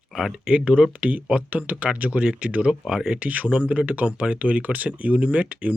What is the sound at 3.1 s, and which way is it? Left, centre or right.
Speech, right.